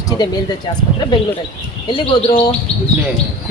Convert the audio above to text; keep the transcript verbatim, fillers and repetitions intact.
ಇದೆ ಮೇಲ್ದರ್ಜೆ ಆಸ್ಪತ್ರೆ ಬೆಂಗಳೂರಲ್ಲಿ. ಎಲ್ಲಿಗೆ ಹೋದ್ರು? ಇಲ್ಲೇ.